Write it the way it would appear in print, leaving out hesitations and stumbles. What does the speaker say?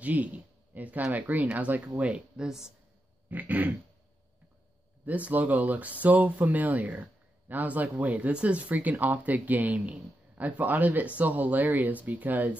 G. It's kind of like green. I was like, wait, this this logo looks so familiar. And I was like, wait, this is freaking OpTic Gaming. I thought of it so hilarious because